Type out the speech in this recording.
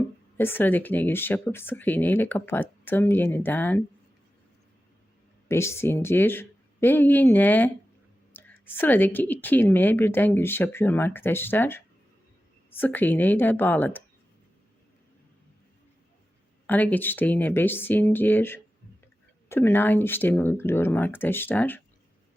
Ve sıradakine giriş yapıp sık iğne ile kapattım. Yeniden 5 zincir ve yine sıradaki 2 ilmeğe birden giriş yapıyorum arkadaşlar. Sık iğne ile bağladım. Ara geçişte yine 5 zincir. Tümüne aynı işlemi uyguluyorum arkadaşlar.